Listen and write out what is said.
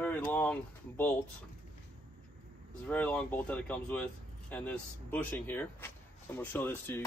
Very long bolt. There's a very long bolt that it comes with, and this bushing here. I'm gonna show this to you.